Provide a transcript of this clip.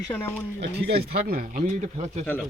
ঠিক আছে, থাক না, আমি এটা ফেলার চেষ্টা।